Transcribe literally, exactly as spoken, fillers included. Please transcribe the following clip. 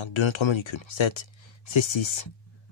De notre molécule. sept, C six.